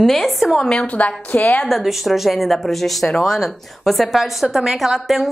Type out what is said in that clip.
Nesse momento da queda do estrogênio e da progesterona, você pode ter também aquela